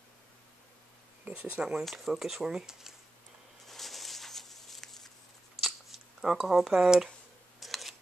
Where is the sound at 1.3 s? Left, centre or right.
Right.